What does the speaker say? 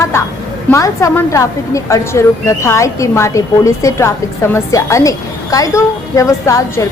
હતા. માલ સામાન ટ્રાફિકની અડચણરૂપ ન થાય તે માટે પોલીસે ટ્રાફિક સમસ્યા અને કાયદો વ્યવસ્થા.